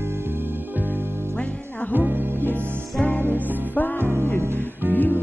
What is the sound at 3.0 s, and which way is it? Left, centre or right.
Music, left.